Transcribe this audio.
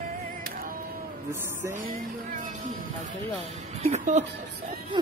The same. Tagal lang.